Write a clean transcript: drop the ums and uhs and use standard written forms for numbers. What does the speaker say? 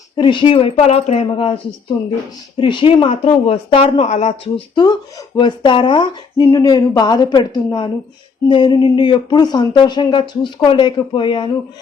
రిషి వైపు అలా ప్రేమగా చూస్తుంది. రిషి మాత్రం వస్తారను అలా చూస్తూ, వస్తారా, నిన్ను నేను బాధ పెడుతున్నాను, నేను నిన్ను ఎప్పుడు సంతోషంగా చూసుకోలేకపోయాను.